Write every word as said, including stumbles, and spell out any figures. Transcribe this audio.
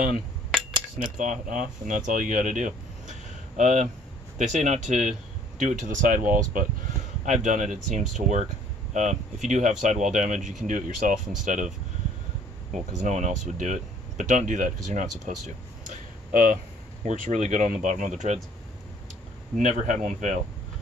Done. Snip that off, and that's all you gotta do. Uh, they say not to do it to the sidewalls, but I've done it. It seems to work. Uh, if you do have sidewall damage, you can do it yourself instead of, well, 'cause no one else would do it. But don't do that 'cause you're not supposed to. Uh, works really good on the bottom of the treads. Never had one fail.